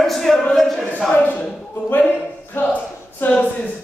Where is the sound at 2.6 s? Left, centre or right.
Left.